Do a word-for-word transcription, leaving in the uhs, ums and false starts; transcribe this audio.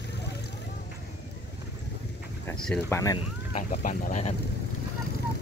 Hasil panen tangkapan nelayan.